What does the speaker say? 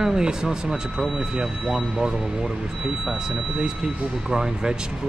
Apparently it's not so much a problem if you have one bottle of water with PFAS in it, but these people were growing vegetables.